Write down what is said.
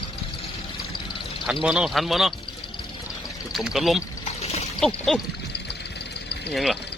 ทันบ่เนาะทันบ่เนาะ ผมก็ลม โอ้โอ้ ยังล่ะ